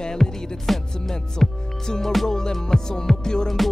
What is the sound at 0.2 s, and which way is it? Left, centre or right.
Music, centre.